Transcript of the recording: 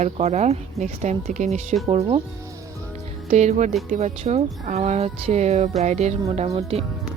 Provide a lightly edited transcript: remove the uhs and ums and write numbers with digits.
করার, next time থেকে নিশ্চয়ই করব। তো এরপর দেখতে পাচ্ছ আমার হচ্ছে ব্রাইডের মোটামুটি।